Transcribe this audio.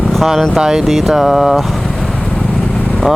Kanan tayo dito.